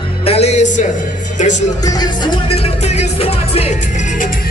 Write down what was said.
Now listen, there's the biggest one in the biggest party.